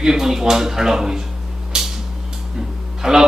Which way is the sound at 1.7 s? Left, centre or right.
Centre.